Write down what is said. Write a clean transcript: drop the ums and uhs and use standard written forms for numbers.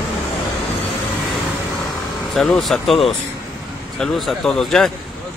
Saludos a todos. Saludos a todos. Ya.